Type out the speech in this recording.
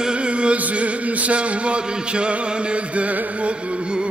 Özüm sen var iken elde olur mu?